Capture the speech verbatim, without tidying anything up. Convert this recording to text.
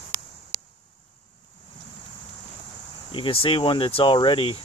You can see one that's already